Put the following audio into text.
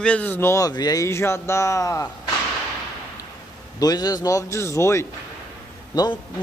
Vezes 9, aí já dá 2 vezes 9, 18. Não.